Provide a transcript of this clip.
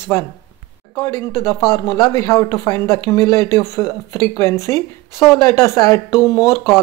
1. According to the formula, we have to find the cumulative frequency. So let us add two more columns.